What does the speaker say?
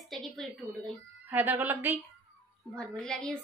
की पूरी टूट गई। हैदर को लग गई, बहुत बुरी लगी।